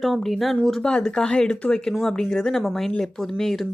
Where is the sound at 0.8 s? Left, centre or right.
Left.